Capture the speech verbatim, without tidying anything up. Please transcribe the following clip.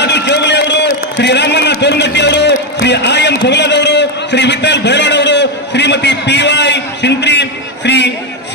ರಾಜು ಚೌಗಲೆ ಅವರು, ಶ್ರೀ ರಾಮಣ್ಣ ತೋರಣಗಟ್ಟಿ ಅವರು, Shri I M ಸೊಗಲದವರು, Shri Vithal ಭೈರಾಡ್ ಅವರು, ಶ್ರೀಮತಿ ಪಿ ವೈ ಸಿಂತ್ರಿ, ಶ್ರೀ.